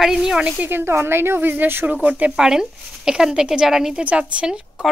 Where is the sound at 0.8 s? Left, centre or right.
Right.